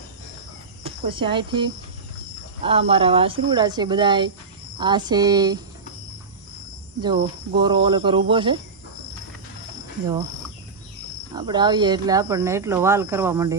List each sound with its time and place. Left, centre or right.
0.9 s speech: centre
7.0 s speech: centre
11.3 s speech: centre